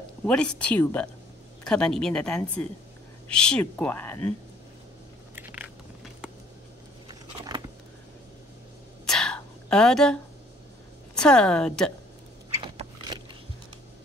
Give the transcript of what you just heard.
What is tube？课本里面的单字，试管。T, d, third.